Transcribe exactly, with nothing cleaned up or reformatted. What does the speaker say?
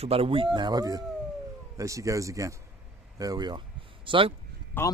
For about a week now, have you? There she goes again. There we are. So, I'm